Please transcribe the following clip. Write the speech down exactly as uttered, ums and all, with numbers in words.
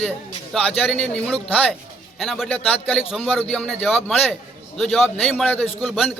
તો આચાર્યની નિમણૂક થાય એના બદલે તાત્કાલિક સોમવાર સુધી અમને જવાબ મળે. જો જવાબ નહીં મળે તો સ્કૂલ બંધ.